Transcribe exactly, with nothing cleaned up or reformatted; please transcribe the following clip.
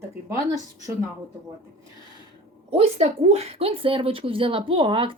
Такий банош з пшона готувати. Ось таку консервочку взяла по акції.